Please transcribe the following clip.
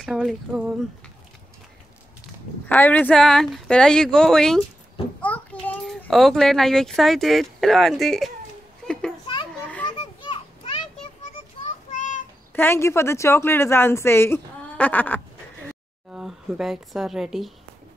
Assalamualaikum. Hi Rizan, where are you going? Auckland. Auckland, are you excited? Hello, Auntie. Thank you for the chocolate. Thank you for the chocolate, Rizan saying. Bags are ready.